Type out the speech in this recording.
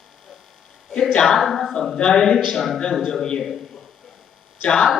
કે ચાલમાં સમજાયેલી ક્ષણને ઉજવીએ. ચાલ.